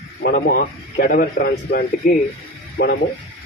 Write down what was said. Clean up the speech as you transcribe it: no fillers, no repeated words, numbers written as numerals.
మనము కెడవర్ ట్రాన్స్ప్లాంట్కి మనము.